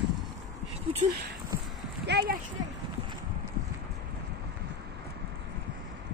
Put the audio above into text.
Bütün. Gel gel şuraya.